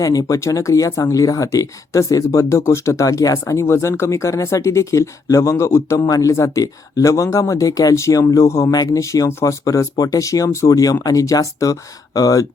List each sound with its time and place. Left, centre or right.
0.0 s speech: left